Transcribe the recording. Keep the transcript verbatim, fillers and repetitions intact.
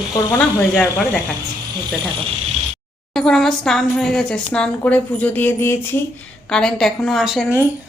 করবো না, হয়ে যাওয়ার পরে দেখাচ্ছি, দেখতে থাকো। এখন আমার স্নান হয়ে গেছে, স্নান করে পুজো দিয়ে দিয়েছি। কারেন্ট এখনও আসেনি।